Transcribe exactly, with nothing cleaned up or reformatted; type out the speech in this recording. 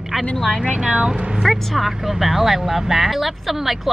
I'm in line right now for Taco Bell. I love that. I left some of my clothes.